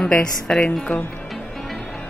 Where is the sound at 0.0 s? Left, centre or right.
Centre.